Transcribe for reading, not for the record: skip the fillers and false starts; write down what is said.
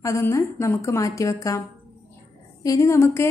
അതൊന്ന് നമുക്ക് മാറ്റി വെക്കാം. ഇനി നമുക്ക്